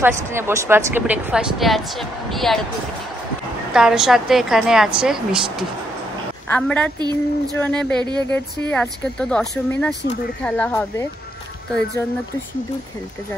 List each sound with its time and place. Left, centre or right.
0.0 s speech: centre
3.7 s speech: centre
6.5 s speech: centre
7.0 s female singing: centre
7.5 s speech: centre